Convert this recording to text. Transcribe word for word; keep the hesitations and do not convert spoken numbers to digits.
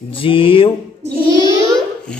जीव। जीव।